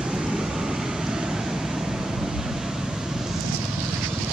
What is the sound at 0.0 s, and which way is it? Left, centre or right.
Vehicle, right.